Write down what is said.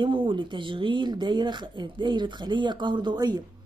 لتشغيل دايرة خلية كهروضوئية.